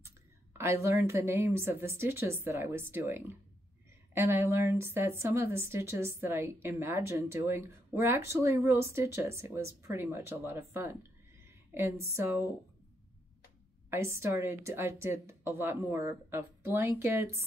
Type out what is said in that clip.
I learned the names of the stitches that I was doing. And I learned that some of the stitches that I imagined doing were actually real stitches. It was pretty much a lot of fun. And so I did a lot more of blankets.